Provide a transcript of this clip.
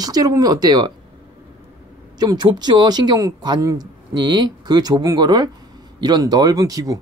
실제로 보면 어때요? 좀 좁죠? 신경관이. 그 좁은 거를 이런 넓은 기구.